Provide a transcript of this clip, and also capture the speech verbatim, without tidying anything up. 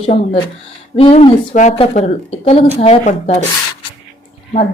ఉండరు. వీరు నిస్వార్థపరులు, ఇతరులకు సహాయపడతారు.